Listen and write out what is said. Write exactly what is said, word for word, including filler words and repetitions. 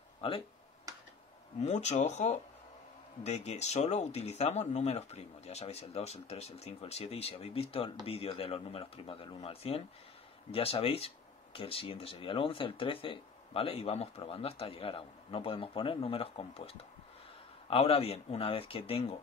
¿Vale? Mucho ojo de que solo utilizamos números primos. Ya sabéis, el dos, el tres, el cinco, el siete. Y si habéis visto el vídeo de los números primos del uno al cien, ya sabéis que el siguiente sería el once, el trece, ¿vale? Y vamos probando hasta llegar a uno. No podemos poner números compuestos. Ahora bien, una vez que tengo